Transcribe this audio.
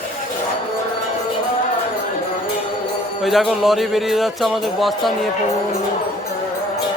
ওই দেখো লরি বেরিয়ে যাচ্ছে আমাদের বস্তা নিয়ে প্রভু বন্ধু।